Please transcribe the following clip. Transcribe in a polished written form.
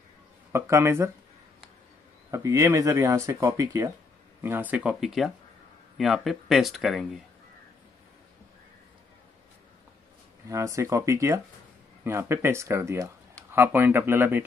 पक्का मेजर। अब ये मेजर यहाँ से कॉपी किया, यहाँ से कॉपी किया, यहाँ पे पेस्ट करेंगे। यहाँ से कॉपी किया, यहाँ पे पेस्ट कर दिया। हा पॉइंट आपल्याला भेटला।